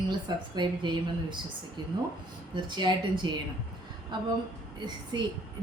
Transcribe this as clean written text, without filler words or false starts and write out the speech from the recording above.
നിങ്ങൾ സബ്സ്ക്രൈബ് ചെയ്യുമെന്ന് വിശ്വസിക്കുന്നു. തീർച്ചയായിട്ടും ചെയ്യണം. അപ്പം.